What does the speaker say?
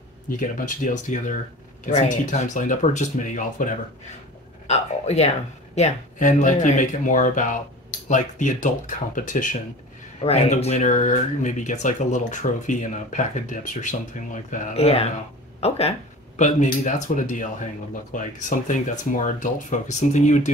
You get a bunch of DLs together, get some tee times lined up, or just mini golf, whatever. Oh, yeah. Yeah. And like you make it more about like the adult competition. And the winner maybe gets like a little trophy and a pack of dips or something like that. I don't know. Okay. But maybe that's what a DL hang would look like. Something that's more adult focused, something you would do.